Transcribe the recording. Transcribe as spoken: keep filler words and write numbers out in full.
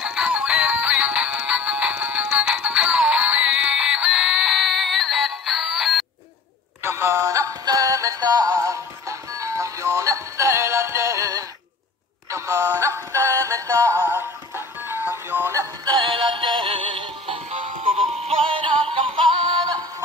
Campanas de metal, canciones del ayer, campanas de metal, canciones del ayer, todo suena campana.